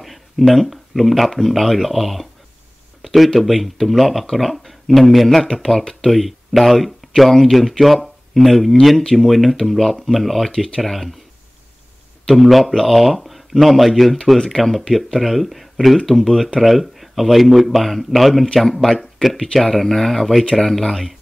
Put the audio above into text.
និងលំដាប់លំដោយល្អ។ ផ្ទុយទៅវិញទម្លាប់អាក្រក់នឹងមានលទ្ធផលផ្ទុយដោយចងយើងជាប់នៅញៀនជាមួយនឹងទម្លាប់មិនល្អជាច្រើន។ ទម្លាប់ល្អនាំឲ្យយើងធ្វើសកម្មភាពត្រូវឬទង្វើត្រូវអ្វីមួយបានដោយមិនចាំបាច់គិតពិចារណាអ្វីច្រើនឡើយ។